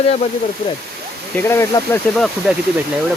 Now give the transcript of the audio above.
मध्ये भरपूर आहेत. खेकडा भेटला, प्लस हे बघा खुब्या किती भेटल्या एवढ्या.